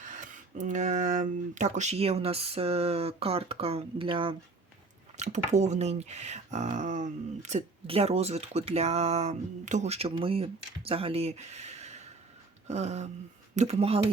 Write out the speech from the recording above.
Також є у нас картка для поповнень, це для розвитку, для того, щоб ми взагалі допомагали.